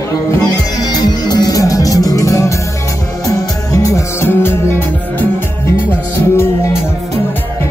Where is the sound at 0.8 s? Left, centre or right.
Left.